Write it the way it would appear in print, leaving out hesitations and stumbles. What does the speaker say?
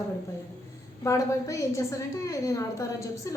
పడిపోయాడు. బాధపడిపోయి ఏం చేస్తాడంటే నేను ఆడతానని చెప్పేసి.